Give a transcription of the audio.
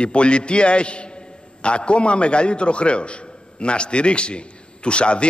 Η πολιτεία έχει ακόμα μεγαλύτερο χρέος να στηρίξει τους αδύναμους.